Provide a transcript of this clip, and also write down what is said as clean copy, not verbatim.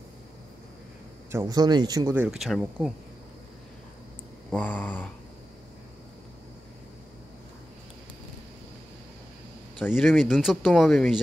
자, 우선은 이 친구도 이렇게 잘 먹고, 와. 자, 이름이 눈썹 도마뱀이지.